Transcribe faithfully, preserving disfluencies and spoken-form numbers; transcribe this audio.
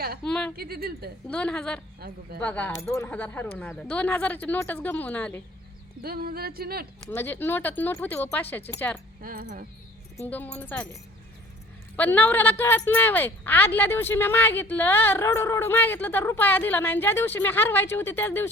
मग. किती दिलत? दोन हजार. बघा, दोन हजार हरवून आलं. दोन हजाराची नोटच गमवून आले. दोन हजाराची नोट? म्हणजे नोटात नोट होते व पाचशेचे चार. हा हा. गमवूनच आले. पण नवऱ्याला कळत नाही वय. आदल्या दिवशी मी मागितलं, रडू रडू मागितलं तर रुपया दिला नाही. ज्या दिवशी मी हरवायची होती त्याच दिवशी.